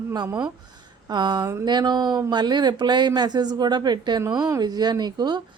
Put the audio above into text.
నేను మళ్ళీ reply message కూడా పెట్టాను విజయ నీకు.